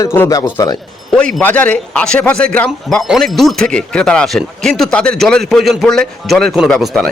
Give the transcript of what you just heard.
কোনো ব্যবস্থা নাই। ওই বাজারে আশেপাশে গ্রাম বা অনেক দূর থেকে ক্রেতারা আসেন, কিন্তু তাদের জলের প্রয়োজন পড়লে জলের কোনো ব্যবস্থা নাই।